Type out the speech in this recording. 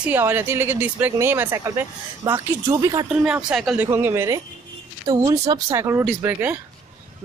सी आवाज़ आती है, लेकिन डिस्क ब्रेक नहीं है मेरे साइकिल पे। बाकी जो भी कार्टून में आप साइकिल देखोगे मेरे, तो उन सब साइकिल को डिस्क ब्रेक है।